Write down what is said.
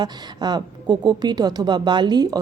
Cocopeat অথবা বালি।